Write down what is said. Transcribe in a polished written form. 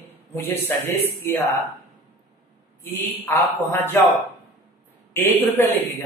मुझे सजेस्ट किया कि आप वहां जाओ, 1 रुपया लेके।